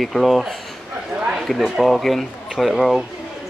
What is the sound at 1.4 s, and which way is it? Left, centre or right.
Speech, centre.